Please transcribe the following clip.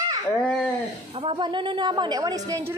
Eh. Apa-apa? No, no, no, abang. That one is dangerous.